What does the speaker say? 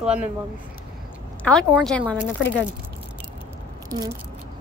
Lemon ones. I like orange and lemon. They're pretty good. Mm.